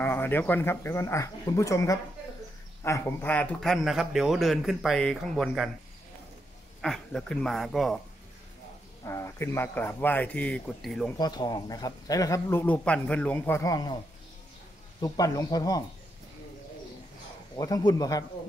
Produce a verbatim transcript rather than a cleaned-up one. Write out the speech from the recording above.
อ่าเดี๋ยวก่อนครับเดี๋ยวก่อนอ่ะคุณผู้ชมครับ อ่ะผมพาทุกท่านนะครับ เดี๋ยวเดินขึ้นไปข้างบนกัน อ่ะแล้วขึ้นมาก็ อ่าขึ้นมากราบไหว้ที่กุฏิหลวงพ่อทองนะครับใช่แล้วครับรูปรูปปั้นเพิ่นหลวงพ่อทองเนาะ รูปปั้นหลวงพ่อทอง โอ้ทั้งพุ่นบ่ครับ